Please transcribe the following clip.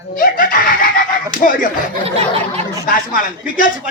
போடி அப்பா. காசுமாலன். பிகாசு.